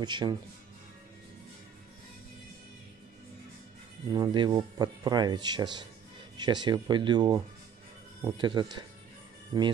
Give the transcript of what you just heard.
Очень надо его подправить сейчас. Сейчас я пойду его вот этот место.